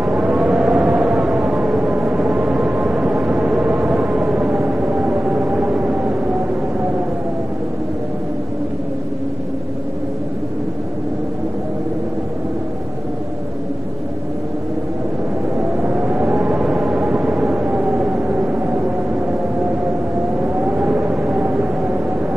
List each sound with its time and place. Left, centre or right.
0.0 s a sound: centre
1.4 s vehicle: centre
15.8 s vehicle: centre
16.3 s music: centre
20.4 s siren: centre
21.2 s a sound: centre